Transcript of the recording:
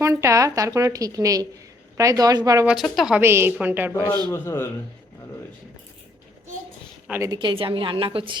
ফোনটা তার কোনো ঠিক নেই, প্রায় 10-12 বছর তো হবে এই ফোনটার বয়স। 10 বছর আরো বেশি। আর এদিকে এই যে আমি রান্না করছি।